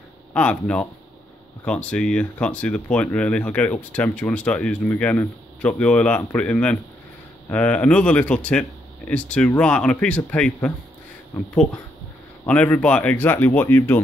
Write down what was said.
I've not. I can't see the point really. I'll get it up to temperature when I start using them again and drop the oil out and put it in then. Another little tip is to write on a piece of paper and put on every bike exactly what you've done.